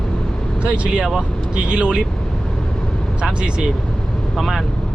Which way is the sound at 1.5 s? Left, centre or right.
Right.